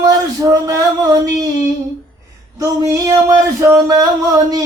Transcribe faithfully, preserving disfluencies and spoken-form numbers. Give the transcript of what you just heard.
আমার সোনামণি, তুমি আমার সোনামণি।